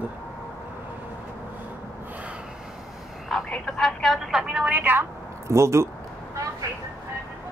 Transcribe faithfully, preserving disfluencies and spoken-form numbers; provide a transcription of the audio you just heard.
Okay, so Pascal, just let me know when you're down. Will do. Okay, so, uh,